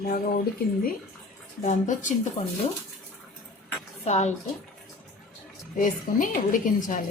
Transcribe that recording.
బాగా ఉడికింది. దాంతో చింతపండు, సాల్ట్ వేసుకుని ఉడికించాలి.